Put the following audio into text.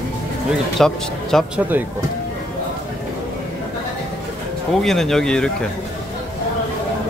여기 잡채도 있고, 고기는 여기 이렇게.